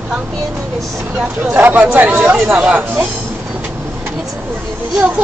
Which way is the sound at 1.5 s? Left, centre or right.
Right.